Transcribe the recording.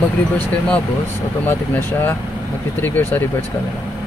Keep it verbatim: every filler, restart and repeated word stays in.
Mag-reverse kayo mga boss, automatic na siya magti-trigger sa reverse camera.